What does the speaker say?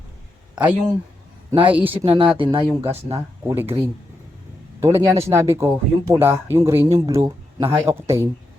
Ay yung naiisip na natin na yung gas na kulay green. Tulad nga na sinabi ko, yung pula, yung green, yung blue na high octane.